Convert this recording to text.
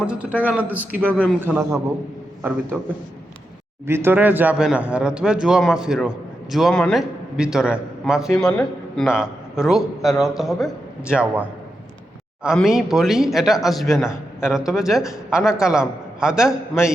যদি টাকা না দিস, কীভাবে আমি খানা খাবো আরবিতে? ওকে। ভিতরে যাবে না, এর অর্থ হবে জুয়া মাফি রোহ। জুয়া মানে ভিতরে, মাফি মানে না, রুহ এর অর্থ হবে যাওয়া। আমি বলি এটা আসবে না, এর অর্থ হবে যে আনা কালাম হাদা মাই।